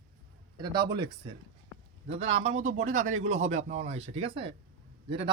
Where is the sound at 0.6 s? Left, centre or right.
Centre.